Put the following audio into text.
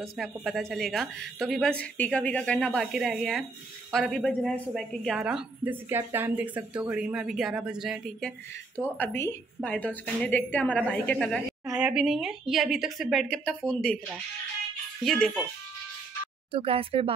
उसमें आपको पता चलेगा। तो अभी बस टीका वीका करना बाकी रह गया है और अभी बज रहे हैं सुबह के 11, जैसे कि आप टाइम देख सकते हो घड़ी में, अभी 11 बज रहे हैं, ठीक है। तो अभी भाई दूज करने देखते हैं हमारा भाई क्या कर रहा है। आया भी नहीं है ये, अभी तक सिर्फ बैठ के अपना फ़ोन देख रहा है, ये देखो। तो गैस फिर।